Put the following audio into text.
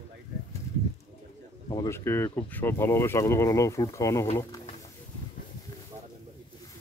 আমাদেরকে খুব সব ভালোভাবে স্বাগত করা হলো, ফ্রুট খাওয়ানো হলো।